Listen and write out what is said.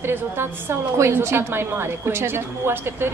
Rezultat sau la un rezultat mai mare, coincid cu așteptările.